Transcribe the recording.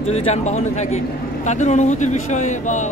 যদি যানবাহনে থাকে, তাদের অনুভূতির বিষয়ে বা।